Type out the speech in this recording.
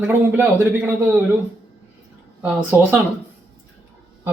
നിങ്ങളുടെ മുമ്പിൽ അവതരിപ്പിക്കുന്നത് ഒരു സോസാണ്.